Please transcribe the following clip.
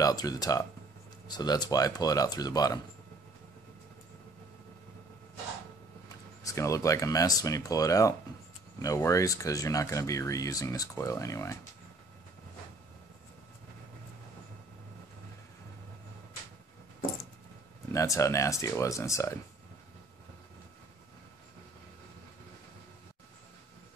Out through the top. So that's why I pull it out through the bottom. It's going to look like a mess when you pull it out. No worries, because you're not going to be reusing this coil anyway. And that's how nasty it was inside.